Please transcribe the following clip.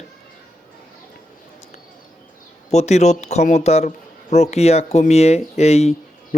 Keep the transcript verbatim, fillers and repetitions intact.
প্রতিরোধ ক্ষমতার প্রক্রিয়া কমিয়ে এই।